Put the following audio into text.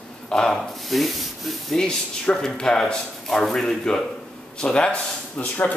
These stripping pads are really good. So that's the stripping.